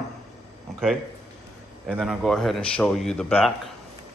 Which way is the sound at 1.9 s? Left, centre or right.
Centre.